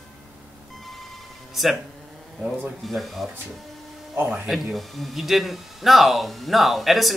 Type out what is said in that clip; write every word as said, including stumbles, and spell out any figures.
He said... That was like the exact opposite. Oh, I hate you. You didn't... No, no. Edison.